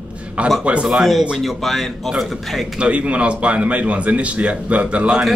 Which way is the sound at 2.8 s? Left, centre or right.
Right.